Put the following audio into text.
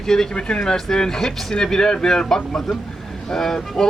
Türkiye'deki bütün üniversitelerin hepsine birer birer bakmadım.